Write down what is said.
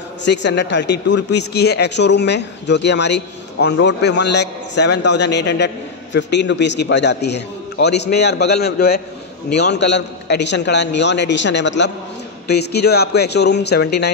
632 rupees की है ex showroom में, जो कि हमारी ऑन रोड पे 1,07,815 रुपीज़ की पड़ जाती है। और इसमें यार बगल में जो है neon colour addition खड़ा है, नियॉन एडिशन है मतलब, तो इसकी जो है आपको एक्स शोरूम 79।